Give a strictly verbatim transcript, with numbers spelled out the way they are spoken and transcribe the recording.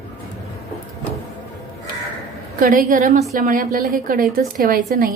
कढई गरम असल्यामुळे आपल्याला हे कढईतच ठेवायचं नाही.